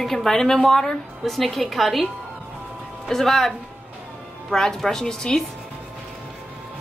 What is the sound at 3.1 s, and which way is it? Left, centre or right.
A woman's voice, centre.